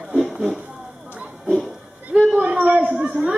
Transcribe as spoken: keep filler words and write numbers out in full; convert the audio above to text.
Δεν μπορεί να αλλάξει πουθενά.